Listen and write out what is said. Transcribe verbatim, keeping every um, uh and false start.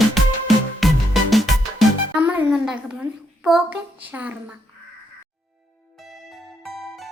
നമ്മൾ ഇന്നുണ്ടാക്കാൻ പോകുന്നത് പോക്കൻ ഷവർമ.